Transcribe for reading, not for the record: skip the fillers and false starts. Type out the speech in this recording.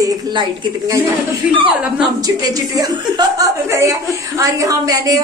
देख लाइट कितनी आई है। तो फिलहाल अब हम चिट्टे चिट्टे गए हैं। और यहाँ मैंने।